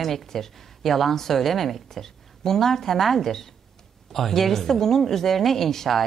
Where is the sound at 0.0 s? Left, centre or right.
Centre.